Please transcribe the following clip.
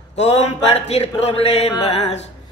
Compartir problemas.